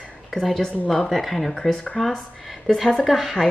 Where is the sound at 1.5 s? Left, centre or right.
Centre.